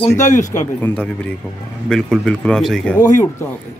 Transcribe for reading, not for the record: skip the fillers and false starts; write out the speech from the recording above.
कुंदा भी उसका भी। कुंदा भी बारीक होगा, बिल्कुल बिल्कुल, आप सही कह रहे। वो ही उड़ता होगा।